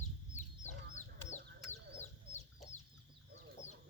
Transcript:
(no speech)